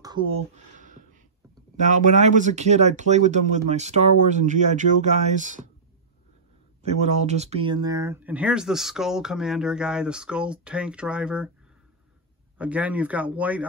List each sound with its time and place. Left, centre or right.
0.0 s speech: centre
6.8 s speech: centre
12.5 s speech: centre